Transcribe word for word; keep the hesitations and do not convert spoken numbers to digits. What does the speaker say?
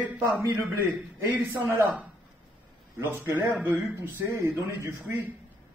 Parmi le blé, et il s'en alla. Lorsque l'herbe eut poussé et donné du fruit,